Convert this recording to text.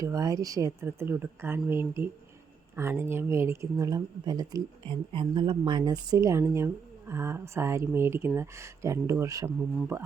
ഗുരുവായൂർ ക്ഷേത്രത്തിലുടുക്കാൻ വേണ്ടി ആണ് ഞാൻ മേടിക്കുന്നുള്ള ബലത്തിൽ എന്നുള്ള മനസ്സിലാണ് ഞാൻ ആ സാരി മേടിക്കുന്നത് 2 വർഷം മുമ്പ്.